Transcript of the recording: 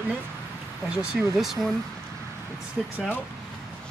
As you'll see with this one, it sticks out.